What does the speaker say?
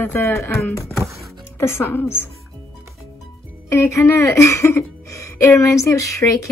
The songs. And it kind of it reminds me of Stray.